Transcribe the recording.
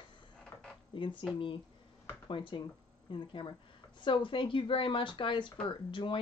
You can see me pointing in the camera. So thank you very much, guys, for joining.